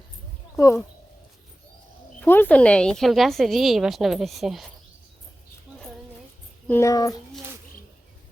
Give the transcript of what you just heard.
কো ফুল তো নেই, খেল গাছেরই বাসনা বেড়েছে না।